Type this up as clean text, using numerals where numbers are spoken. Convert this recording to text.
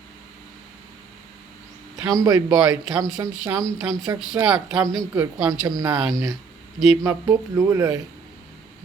ทำบ่อยๆทำซ้ำๆทำซักๆทำจนเกิดความชำนาญเนี่ยหยิบมาปุ๊บรู้เลย